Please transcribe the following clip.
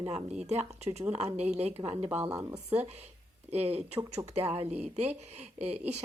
Önemliydi. Çocuğun anneyle güvenli bağlanması çok çok değerliydi.